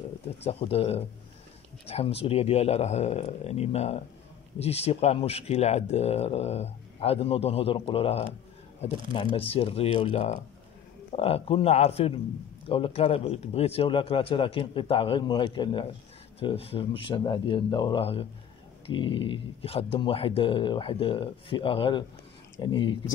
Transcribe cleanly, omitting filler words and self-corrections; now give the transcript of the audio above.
تاخذ تحمل المسؤولية ديالها. راه يعني ماشي تيوقع مشكل عاد نوضو نهضروا نقولوا راه هذاك معمل سري ولا كنا عارفين ولا بغيتي ولا كرهتي راه كاين قطاع غير مهيكل في المجتمع ديالنا، وراه كيخدم واحد فئة غير يعني.